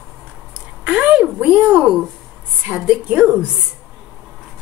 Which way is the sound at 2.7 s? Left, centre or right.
Centre.